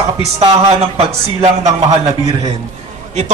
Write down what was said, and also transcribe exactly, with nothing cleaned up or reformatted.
Kapistahan ng pagsilang ng Mahal na Birhen. Ito